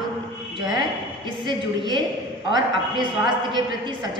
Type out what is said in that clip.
जो है इससे जुड़िए और अपने स्वास्थ्य के प्रति सचेत।